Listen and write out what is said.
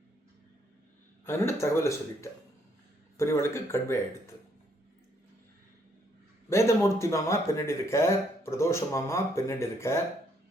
அதனால தகவலை சொல்லிட்டேன். பெரியவாளுக்கு கன்வே ஆயிடுத்து. வேதமூர்த்தி மாமா பின்னாடி இருக்கார், பிரதோஷ மாமா பின்னாடி இருக்கார்.